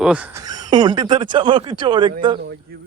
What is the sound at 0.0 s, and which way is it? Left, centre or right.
Speech, centre.